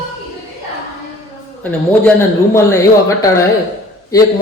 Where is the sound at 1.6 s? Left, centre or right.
Centre.